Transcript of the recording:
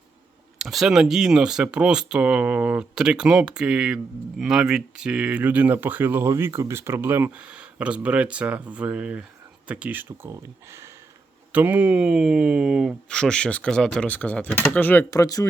Все надійно, все просто, три кнопки, навіть людина похилого віку без проблем розбереться в такій штуковині. Тому, що ще сказати, розказати? Покажу, як працює.